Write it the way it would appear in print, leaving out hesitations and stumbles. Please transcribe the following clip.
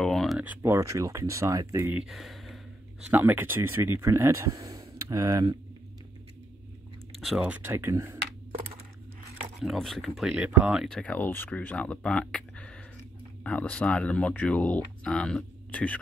On an exploratory look inside the Snapmaker 2 3D printhead. So I've taken it obviously completely apart. You take out all the screws out the back, out the side of the module, and two